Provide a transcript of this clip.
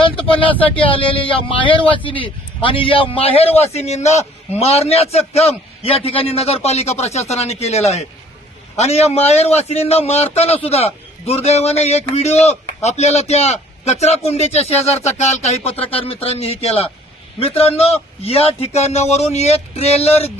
बाळंतपणासाठी आलेले या माहेरवासिनी आणि या माहेरवासिनींना मारण्याचं काम या ठिकाणी नगरपालिका प्रशासनाने केलेलं आहे. आणि या माहेरवासिनींना मारताना सुद्धा दुर्दैवाने एक व्हिडिओ आपल्याला त्या कचरा कुंडीच्या शेजारचा काल काही पत्रकार मित्रांनीही केला. मित्रांनो, या ठिकाणावरून एक ट्रेलर.